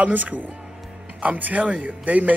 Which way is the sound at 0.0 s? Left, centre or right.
Right.